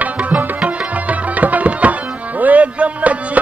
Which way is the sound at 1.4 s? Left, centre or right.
Right.